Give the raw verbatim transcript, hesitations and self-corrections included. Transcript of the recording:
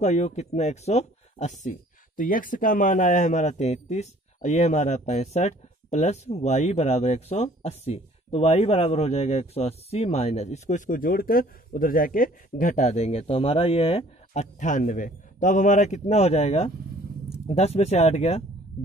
का योग कितना एक सौ अस्सी। तो यक्स का मान आया है हमारा तैंतीस और ये हमारा पैंसठ प्लस वाई बराबर एक सौ अस्सी। तो वाई बराबर हो जाएगा एक सौ अस्सी माइनस इसको इसको जोड़कर उधर जाके घटा देंगे तो हमारा ये है अट्ठानवे। तो अब हमारा कितना हो जाएगा, दस में से आठ गया।